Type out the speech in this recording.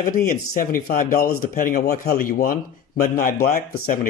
$70 and $75 depending on what color you want. Midnight Black for 70.